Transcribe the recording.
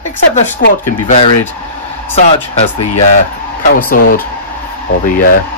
Except their squad can be varied. Sarge has the power sword, or the